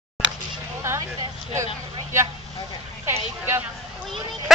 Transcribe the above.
Huh? Who? Yeah. Okay. Okay, go.